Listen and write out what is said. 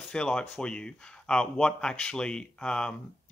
Fill out for you what actually